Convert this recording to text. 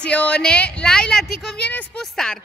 Laila, ti conviene spostarti.